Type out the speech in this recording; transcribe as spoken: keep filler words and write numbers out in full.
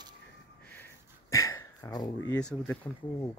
ଆଉ ଇଏ ସବୁ ଦେଖନ୍ତୁ।